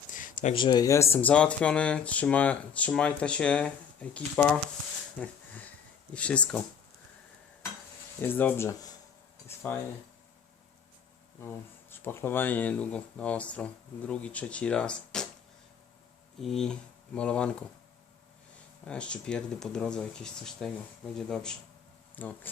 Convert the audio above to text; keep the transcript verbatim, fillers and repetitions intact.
Także ja jestem załatwiony, trzyma, trzymajcie się, ekipa. I wszystko. Jest dobrze. Jest fajnie. No, szpachlowanie niedługo na ostro. Drugi, trzeci raz. I malowanko. A jeszcze pierdy po drodze, jakieś coś tego. Będzie dobrze. No.